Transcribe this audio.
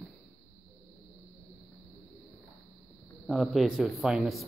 Another place you would find this